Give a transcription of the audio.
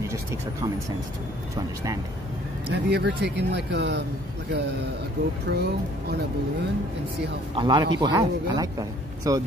It just takes our common sense to understand it. Have you ever taken like a GoPro on a balloon and see how A lot of people have. I like that. So.